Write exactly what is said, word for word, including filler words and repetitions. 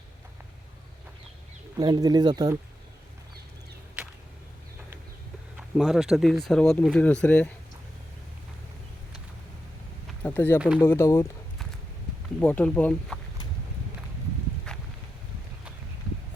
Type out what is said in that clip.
Plant दिले जातात. महाराष्ट्रातील सर्वात मोठी नर्सरी आहे. आता जे आपण बघत आहोत बॉटल पाम.